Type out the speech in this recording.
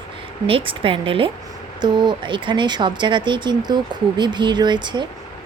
Next প্যান্ডেলে। তো এখানে সব জায়গাতেই কিন্তু খুবই ভিড় রয়েছে।